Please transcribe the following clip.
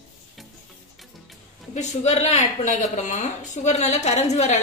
இப்போ சுகர்லாம் ஆட் பண்ணதுக்கப்புறமா சுகர் நல்லா கரைஞ்சி வர